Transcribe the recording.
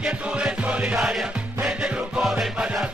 Inquietudes solidarias de este grupo de payasos.